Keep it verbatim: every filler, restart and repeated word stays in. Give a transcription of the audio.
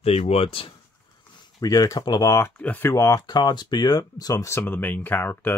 They would. We get a couple of art, a few art cards per year. Some, some of the main characters.